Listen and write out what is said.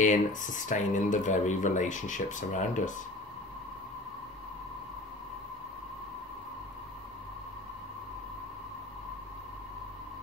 In sustaining the very relationships around us.